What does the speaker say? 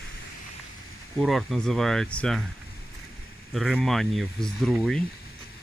Курорт називається Риманів Здруй.